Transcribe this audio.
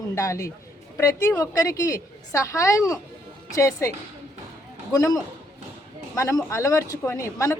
ఉండాలి. ప్రతి ఒక్కరికి సహాయం చేసే గుణము మనము అలవర్చుకొని మన.